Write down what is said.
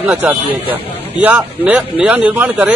करना चाहती है क्या, या नया निर्माण करे?